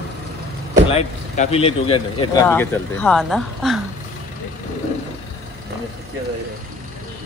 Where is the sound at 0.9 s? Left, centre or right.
Centre.